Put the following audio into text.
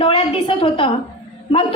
डोळ्यात दिसत होतं. मग.